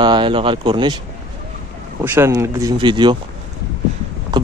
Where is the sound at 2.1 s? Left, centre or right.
Centre.